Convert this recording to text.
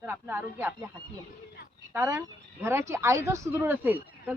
तर आपलं आरोग्य आपल्या हाती आहे. कारण घराची आई जर सुदृढ असेल तर.